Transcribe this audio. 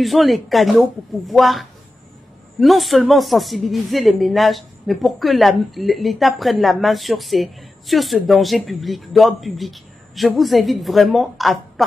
Usons les canaux pour pouvoir non seulement sensibiliser les ménages, mais pour que l'État prenne la main sur ce danger public, d'ordre public. Je vous invite vraiment à